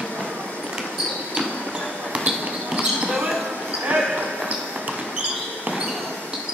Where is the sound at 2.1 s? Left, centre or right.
Centre.